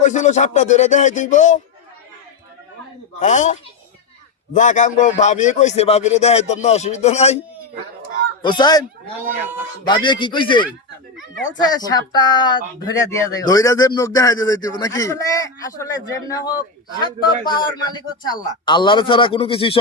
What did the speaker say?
কইছিল সাপটা ধরে দেখাই দিব। হ্যাঁ, যাক, আমগো ভাবি কইছে, ভাবিরে দেখাইতাম না, অসুবিধা নাই। হোসেন ভাবি কি কইছে? বলছে সাপটা ধরে দিয়া যায়। ধইরা যে লোক দেখাই দিয়ে যাইতে নাকি? আসলে আসলে যেমনি হোক সাপ তো পাওয়ার মালিক হচ্ছে আল্লাহ। আল্লাহর ছাড়া কোনো কিছুই।